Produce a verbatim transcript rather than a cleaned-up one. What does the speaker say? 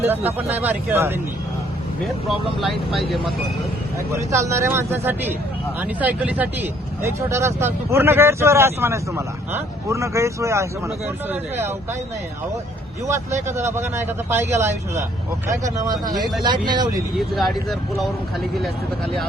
रस्ता पण नाही बारीक केला त्यांनी. Main problem light पाहिजे महत्वाचं. ॲक्च्युली चालणाऱ्या माणसासाठी आणि सायकलीसाठी एक छोटा रस्ता असतो. पूर्ण गैरसोय आहे असं म्हणायचं तुम्हाला? हा? पूर्ण गैरसोय आहे असं म्हणायचं. पूर्ण गैरसोय आहे, अहो, काही नाही. अहो, जीव वाचला एखादा, बघा ना, एखादा पाय गेला आयुष्याचा, काय करणार मला सांगा? एक लाईट नाही लावलेली. हीच गाडी जर पुलावरून खाली गेली असती तर खाली.